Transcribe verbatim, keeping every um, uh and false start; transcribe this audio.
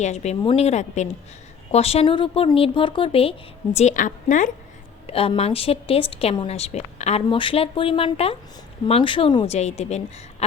আসবে। মনে রাখবেন, কষানোর উপর নির্ভর করবে যে আপনার মাংসের টেস্ট কেমন আসবে। আর মশলার পরিমাণটা মাংস অনুযায়ী দেবেন।